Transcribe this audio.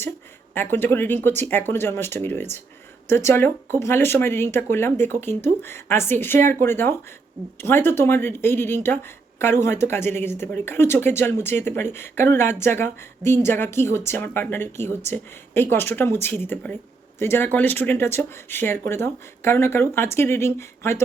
এখন যখন রিডিং করছি এখনও জন্মাষ্টমী রয়েছে। তো চলো, খুব ভালো সময় রিডিংটা করলাম, দেখো কিন্তু, আর শেয়ার করে দাও, হয়তো তোমার এই রিডিংটা কারু হয়তো কাজে লেগে যেতে পারে, কারু চোখের জল মুছে যেতে পারে, কারো রাত জাগা দিন জাগা কী হচ্ছে আমার পার্টনারের কী হচ্ছে, এই কষ্টটা মুছিয়ে দিতে পারে। তো যারা কলেজ স্টুডেন্ট আছো শেয়ার করে দাও কারো না কারো আজকের রিডিং হয়তো।